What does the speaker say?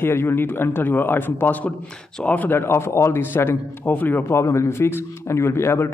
Here you will need to enter your iPhone passcode. So after that, after all these settings, hopefully your problem will be fixed and you will be able